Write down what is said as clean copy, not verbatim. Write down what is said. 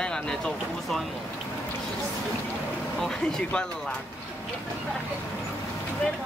𠊎等做副帥無？我奇怪啦。